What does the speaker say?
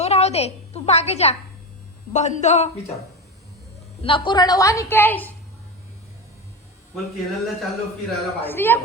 तो राहू दे, तू मागे जा. बंद. विचार. नको रडवा निकेश. बोल, केरळला चाललो फिरायला बाईक. श्रिया.